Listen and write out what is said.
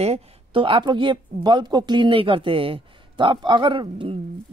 तो आप लोग ये बल्ब को क्लीन नहीं करते हैं। तो आप अगर।